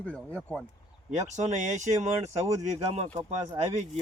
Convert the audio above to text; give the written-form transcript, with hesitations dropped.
નીકળ્યો એકોન. 180 મણ 14 વીઘામાં કપાસ આવી ગયો.